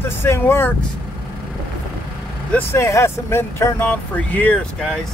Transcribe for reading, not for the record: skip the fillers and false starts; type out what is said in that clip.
This thing works. This thing hasn't been turned on for years, guys.